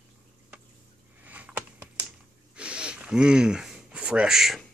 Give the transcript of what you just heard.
Fresh.